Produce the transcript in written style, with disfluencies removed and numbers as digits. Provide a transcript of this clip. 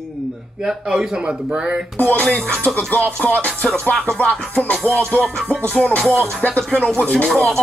Yeah. Oh, you talking about the brand? New Orleans, took a golf cart to the Baccarat from the Waldorf. What was on the wall that depend on what you call.